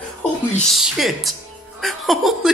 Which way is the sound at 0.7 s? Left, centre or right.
Centre.